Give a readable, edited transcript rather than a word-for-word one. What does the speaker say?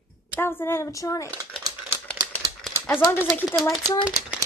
That was an animatronic. As long as I keep the lights on.